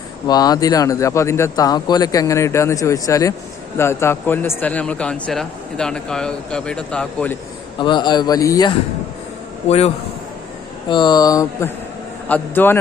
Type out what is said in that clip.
വാതിലാണിത്. അപ്പൊ അതിന്റെ താക്കോലൊക്കെ എങ്ങനെ ഇടുകയെന്ന് ചോദിച്ചാൽ താക്കോലിന്റെ സ്ഥലം നമ്മൾ കാണിച്ചു തരാം. ഇതാണ് കഅബയുടെ താക്കോല്. അപ്പൊ വലിയ ഒരു അധ്വാനം.